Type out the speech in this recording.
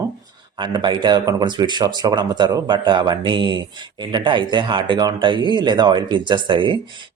And బయట కొన్ని కొన్ని స్వీట్ షాప్స్లో కూడా అమ్ముతారు. బట్ అవన్నీ ఏంటంటే అయితే హార్డ్గా ఉంటాయి లేదా ఆయిల్ పీల్చేస్తాయి.